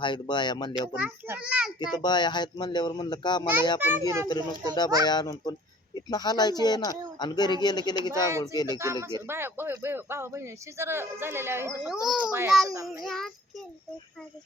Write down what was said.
आहेत बाया म्हणल्यावर, पण तिथं बाया आहेत म्हणल्यावर म्हणलं कामाला आपण गेलो तरी नुसतं डबा आणून पण इथनं हालायची आहे ना. आणि घरी गेलं की लगेच आंघोळ केलं की लगेच. भावा बहिणी शिजर झालेल्या इथं फक्त नुसतं बायाचं काम नाही.